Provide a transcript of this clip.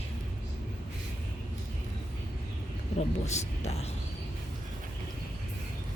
Robusta.